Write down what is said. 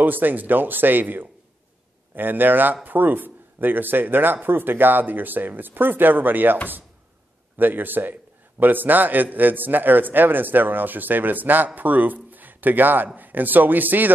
Those things don't save you. And they're not proof that you're saved. They're not proof to God that you're saved. It's proof to everybody else that you're saved. But it's evidence to everyone else you're saved, but it's not proof to God. And so we see